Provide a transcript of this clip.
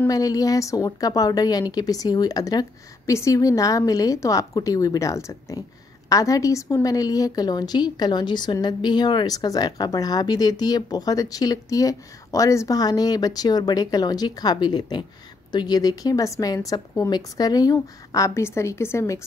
मैंने लिया है सोंठ का पाउडर, यानी कि पिसी हुई अदरक। पिसी हुई ना मिले तो आप कुटी हुई भी डाल सकते हैं। आधा टीस्पून मैंने ली है कलौंजी। कलौंजी सुन्नत भी है और इसका जायका बढ़ा भी देती है, बहुत अच्छी लगती है और इस बहाने बच्चे और बड़े कलौंजी खा भी लेते हैं। तो ये देखें, बस मैं इन सबको मिक्स कर रही हूँ। आप भी इस तरीके से मिक्स।